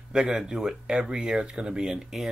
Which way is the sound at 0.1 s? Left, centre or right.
Centre.